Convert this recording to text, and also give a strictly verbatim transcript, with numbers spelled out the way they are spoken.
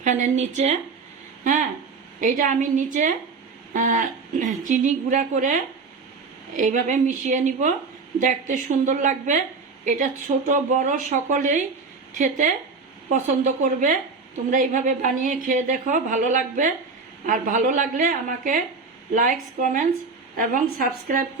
ফ্যানের নিচে। হ্যাঁ, এইটা আমি নিচে চিনি গুঁড়া করে এইভাবে মিশিয়ে নিব, দেখতে সুন্দর লাগবে। এটা ছোট বড় সকলেই খেতে পছন্দ করবে। তোমরা এইভাবে বানিয়ে খেয়ে দেখো, ভালো লাগবে। আর ভালো লাগলে আমাকে লাইকস, কমেন্টস এবং সাবস্ক্রাইব।